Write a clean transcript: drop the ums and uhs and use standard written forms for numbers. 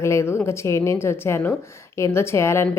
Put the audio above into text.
లేదు. ఇంకా చేను నుంచి వచ్చాను, ఏందో చేయాలనిపి.